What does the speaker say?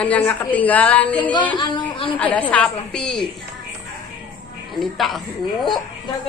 Yang nggak ketinggalan ini ada sapi. Ini tahu.